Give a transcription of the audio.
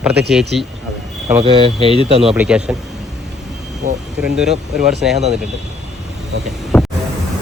അപ്പുറത്തെ ചേച്ചി നമുക്ക് എഴുതി തന്നു ആപ്ലിക്കേഷൻ. അപ്പോൾ തിരുവനന്തപുരം ഒരുപാട് സ്നേഹം തന്നിട്ടുണ്ട്. ഓക്കെ.